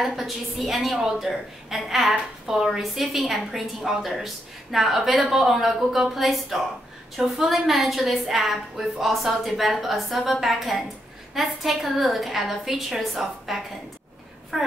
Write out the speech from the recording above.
GC AnyOrder, an app for receiving and printing orders, now available on the Google Play Store. To fully manage this app, we've also developed a server backend. Let's take a look at the features of backend. First,